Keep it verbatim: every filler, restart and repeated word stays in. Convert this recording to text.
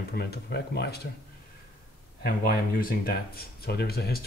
Temperament of Werckmeister and why I'm using that. So there's a history.